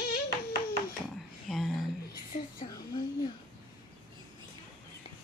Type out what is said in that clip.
Ito, yan. Isasama niya.